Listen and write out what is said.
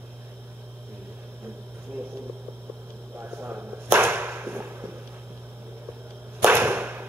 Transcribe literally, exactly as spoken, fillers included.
Tumor.